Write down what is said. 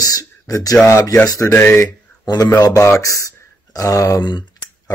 The job yesterday on the mailbox. I